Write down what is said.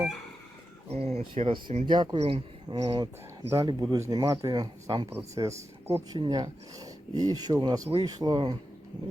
Ще раз всім дякую. От. Далі буду знімати сам процес копчення. І що у нас вийшло.